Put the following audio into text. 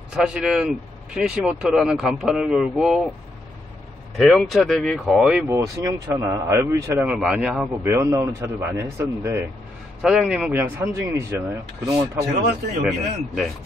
사실은 피니시모터라는 간판을 걸고 대형차 대비 거의 뭐 승용차나 RV 차량을 많이 하고 매연 나오는 차들 많이 했었는데, 사장님은 그냥 산증인이시잖아요. 그동안 타고 제가 봤을 때는 여기는 네.